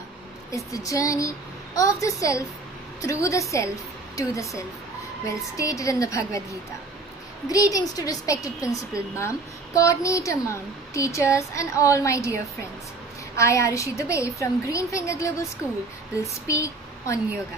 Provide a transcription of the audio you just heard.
Is the journey of the self through the self to the self, well stated in the Bhagavad Gita. Greetings to respected Principal Ma'am, Coordinator Ma'am, teachers and all my dear friends. I, Arushi Dubey from Green Finger Global School, will speak on yoga.